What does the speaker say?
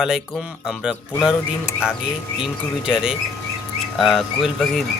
আলাইকুম। আমরা 15 দিন আগে ইনকিউবেটরে কোয়েল পাখি।